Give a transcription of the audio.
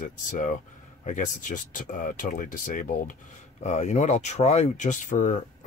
it, so I guess it's just totally disabled. You know what? I'll try just for